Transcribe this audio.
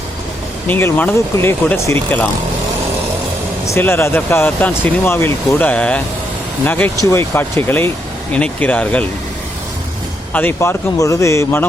நீங்கள் மனதுக்குள்ளே கூட சிரிக்கலாம். சிலர் அதற்காகத்தான் சினிமாவில் கூட நகைச்சுவை காட்சிகளை இணைக்கிறார்கள். அதை பார்க்கும் பொழுது மனம்.